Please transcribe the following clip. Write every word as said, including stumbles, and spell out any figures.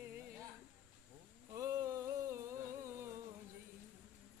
ઓ જી.